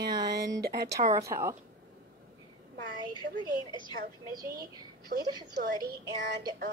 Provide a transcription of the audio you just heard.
And Tower of Hell. My favorite game is Tower of Misery, Flee the Facility, and